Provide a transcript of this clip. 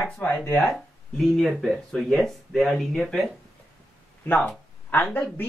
That's why they are linear pair. So yes, they are linear pair. Now, angle